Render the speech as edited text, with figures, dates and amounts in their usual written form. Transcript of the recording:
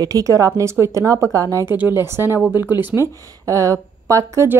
ठीक है। और आपने इसको इतना पकाना है कि जो लहसुन है वो बिल्कुल इसमें पक जाए।